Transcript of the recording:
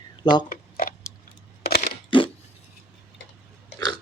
ล็อก